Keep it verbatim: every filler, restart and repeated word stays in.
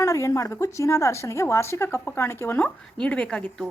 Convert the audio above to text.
ಏನು ಮಾಡಬೇಕು? ಚೀನಾದ ಅರಸನಿಗೆ ವಾರ್ಷಿಕ ಕಪ್ಪ ಕಾಣಿಕೆಯನ್ನು ನೀಡಬೇಕಾಗಿತ್ತು.